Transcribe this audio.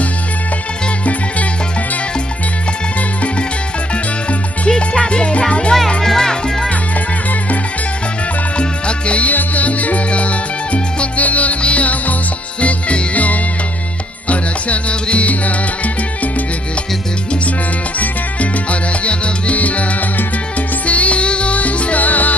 Chicha de la buena. Aquella camita donde dormíamos tú y yo, ahora ya no abriga desde que te fuiste, ahora ya no abriga. Si no estás.